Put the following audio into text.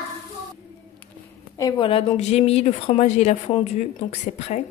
Et voilà, donc j'ai mis le fromage, il a fondu, donc c'est prêt.